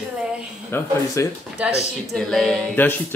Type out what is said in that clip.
How do you say it? Tashi Delek. Tashi.